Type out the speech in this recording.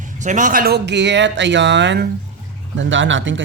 So yung mga kalugit, ayan. Dandaan natin.